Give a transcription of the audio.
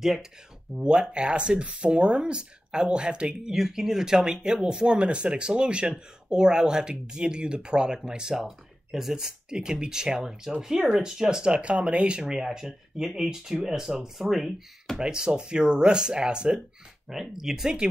Predict what acid forms, I will have to, you can either tell me it will form an acidic solution, or I will have to give you the product myself because it can be challenging. So here it's just a combination reaction. You get H2SO3, right? Sulfurous acid, right? You'd think you